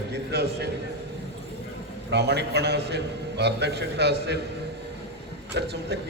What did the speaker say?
जिद्द असेल, प्रामाणिकपणा असेल, पारदर्शकता असेल, तर तुमचा.